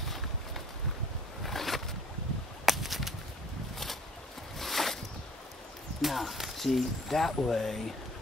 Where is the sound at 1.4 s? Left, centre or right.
Centre.